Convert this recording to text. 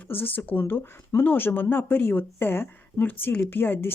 За секунду, множимо на період t 0,5.